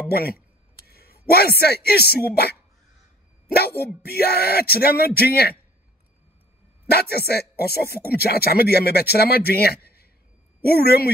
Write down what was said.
Bɔne. Wɔn sɛ issue ba na obiara kyerɛ no dwen a, that is sɛ ɔsɔfo Kumchacha, me deɛ mebɛkyerɛ ma dwen a wowura mu.